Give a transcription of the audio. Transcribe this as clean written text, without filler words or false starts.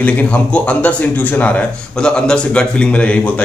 लेकिन हमको अंदर से इंट्यूशन आ रहा है, मतलब अंदर से गट फीलिंग मेरा यही बोलता है।